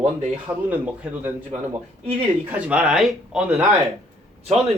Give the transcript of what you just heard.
One day 하루는 뭐 해도 되지만은 뭐 일일 익하지 마라. 어느 날 저는.